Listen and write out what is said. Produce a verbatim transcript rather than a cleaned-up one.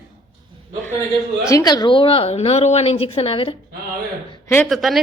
ડોક્ટરને કહેશું. જિંકલ, રોવા ન રોવાનું ઇન્જેક્શન આવે રે? હા, આવે. હે, તો તને.